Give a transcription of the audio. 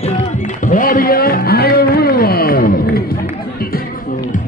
Claudia Iorillo.